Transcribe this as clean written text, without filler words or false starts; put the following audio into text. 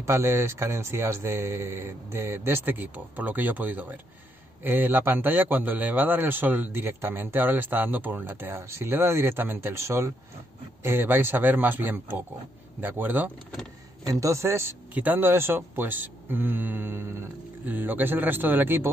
Principales carencias de este equipo, por lo que yo he podido ver. La pantalla, cuando le va a dar el sol directamente, ahora le está dando por un lateral. Si le da directamente el sol, vais a ver más bien poco, ¿de acuerdo? Entonces, quitando eso, pues lo que es el resto del equipo.